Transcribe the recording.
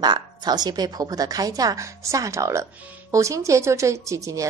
吧。曹曦被婆婆的开价吓着了。母亲节就这几年。